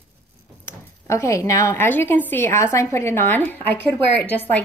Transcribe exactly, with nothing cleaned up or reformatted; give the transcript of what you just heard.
Okay, now as you can see, as I'm putting it on, I could wear it just like